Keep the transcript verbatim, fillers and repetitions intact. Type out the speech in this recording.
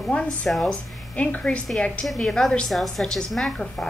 One cells increase the activity of other cells such as macrophages.